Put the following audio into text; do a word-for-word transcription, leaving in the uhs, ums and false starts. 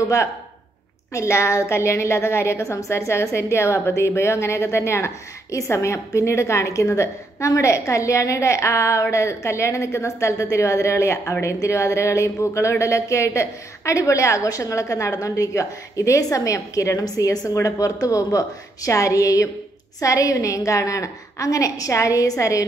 രൂപ ഇല്ല, കല്യാണം ഇല്ലാത്ത കാര്യമൊക്കെ സംസാരിച്ചാകെ സെൻറ്റി ആവുക. അപ്പോൾ ദീപയും അങ്ങനെയൊക്കെ തന്നെയാണ്. ഈ സമയം പിന്നീട് കാണിക്കുന്നത് നമ്മുടെ കല്യാണിയുടെ ആ അവിടെ കല്യാണി നിൽക്കുന്ന സ്ഥലത്ത് തിരുവാതിര കളിയാണ്. അവിടെയും തിരുവാതിര കളിയും പൂക്കളും ഇടലൊക്കെ ആയിട്ട് അടിപൊളി ആഘോഷങ്ങളൊക്കെ നടന്നുകൊണ്ടിരിക്കുക. ഇതേ സമയം കിരണും സി എസും കൂടെ പുറത്തു പോകുമ്പോൾ ശാരിയെയും സരയുവിനെയും കാണുകയാണ്. അങ്ങനെ ശാരിയെയും സരയുവിനെയും